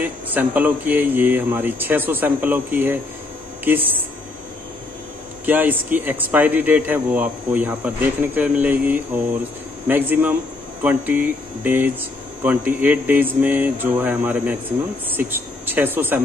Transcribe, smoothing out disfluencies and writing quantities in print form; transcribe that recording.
सैंपलों की है, ये हमारी 600 सैंपलों की है। क्या इसकी एक्सपायरी डेट है वो आपको यहाँ पर देखने के लिए मिलेगी। और maximum 20 days 28 days में जो है हमारे मैक्सिमम 600।